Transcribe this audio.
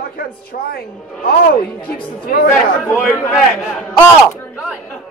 Duck Hunt's trying. Oh, he keeps the throw out. Boy, back. Oh!